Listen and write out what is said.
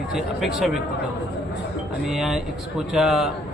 अपेक्षा व्यक्त करतो आणि या एक्सपोच्या.